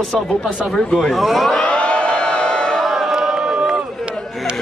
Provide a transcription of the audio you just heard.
Eu só vou passar vergonha.